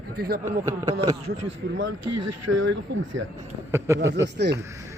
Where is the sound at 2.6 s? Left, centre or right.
Right.